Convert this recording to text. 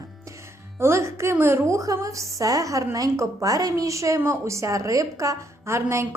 Легкими рухами все гарненько перемішуємо, уся рибка гарненько.